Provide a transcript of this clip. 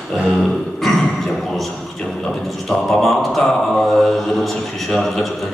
Jako jsem chtěl, aby to zůstala památka, ale jednou jsem přišel a říkal, čekaj,